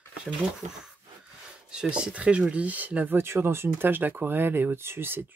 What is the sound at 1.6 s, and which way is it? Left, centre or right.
Speech, centre.